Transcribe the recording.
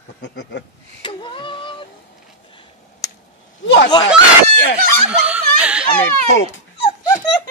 What the shit? I mean, poop.